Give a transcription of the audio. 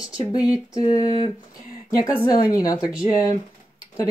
Ještě být nějaká zelenina, takže tady.